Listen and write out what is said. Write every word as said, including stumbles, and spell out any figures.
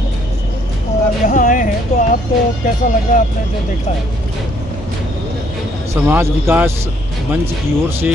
यहाँ आए हैं तो आपको कैसा लग रहा है, आपने जो देखा है? समाज विकास मंच की ओर से।